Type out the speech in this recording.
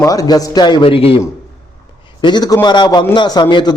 ഗസ്റ്റായി വരികയും രജിത് കുമാർ ആ വന്ന സമയത്ത്.